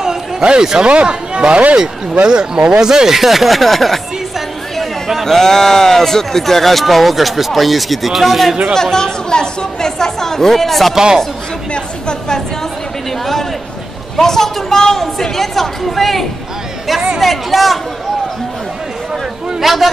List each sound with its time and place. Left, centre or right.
0.0 s a sound: right
0.6 s speech: right
0.8 s speech: right; by 4.0 s centre
4.7 s chatter: centre
5.2 s speech: centre
8.9 s speech: left; by 11.0 s centre
11.7 s a sound: left
14.1 s a woman's voice: centre
15.3 s chatter: centre
19.6 s speech: centre